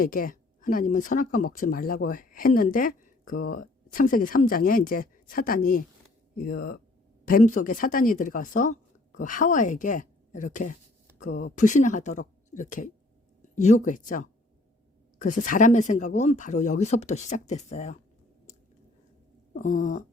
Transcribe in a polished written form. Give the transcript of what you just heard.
에게 하나님은 선악과 먹지 말라고 했는데 그 창세기 3장에 이제 사단이 그 뱀 속에 사단이 들어가서 그 하와에게 이렇게 그 불신을 하도록 이렇게 유혹했죠. 그래서 사람의 생각은 바로 여기서부터 시작됐어요.